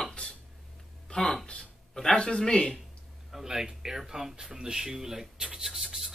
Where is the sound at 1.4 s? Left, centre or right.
Left.